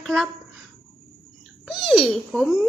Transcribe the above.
ครับ พี่ผม